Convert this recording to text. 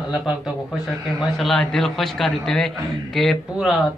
अल्लाह पाक तुहाकूं खुश रखे। माशाअल्लाह, अज दिल खुश कर दिते वे कि पूरा।